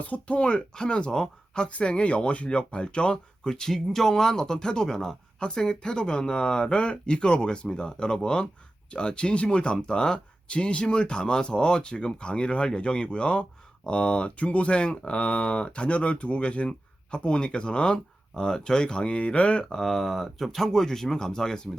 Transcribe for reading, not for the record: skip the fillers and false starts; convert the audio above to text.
소통을 하면서 학생의 영어 실력 발전, 그 진정한 어떤 태도 변화, 학생의 태도 변화를 이끌어 보겠습니다. 여러분, 진심을 담다, 진심을 담아서 지금 강의를 할 예정이고요. 중고생 자녀를 두고 계신 학부모님께서는 저희 강의를 좀 참고해 주시면 감사하겠습니다.